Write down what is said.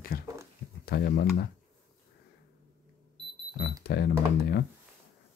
다이아 맞나? 다이아는 맞네요.